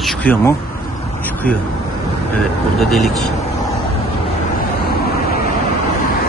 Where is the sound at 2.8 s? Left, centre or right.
Centre.